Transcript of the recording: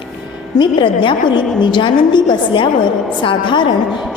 मी प्रज्ञापुरीत निजानंदी बसल्यावर साधारण.